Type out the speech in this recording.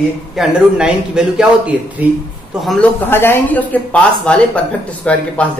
है कि under root 9 की वैल्यू क्या होती है, 3। तो हम लोग कहाँ जाएंगे, उसके पास वाले परफेक्ट स्क्वायर के पास।